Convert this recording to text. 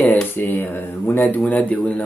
C'est wina-d, wina-d, wina.